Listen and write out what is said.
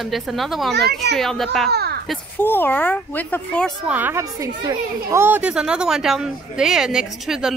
There's another one on the tree on the back. There's four with the fourth one. I have seen three. Oh, there's another one down there next to the.